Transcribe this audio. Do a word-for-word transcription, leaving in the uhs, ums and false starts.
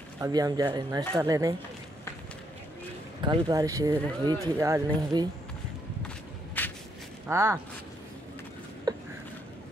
अभी हम जा रहे हैं नाश्ता लेने। कल बारिश हुई थी, आज नहीं हुई। हाँ।